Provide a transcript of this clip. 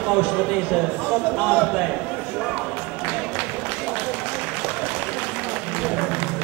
Applaus voor deze top A-partij.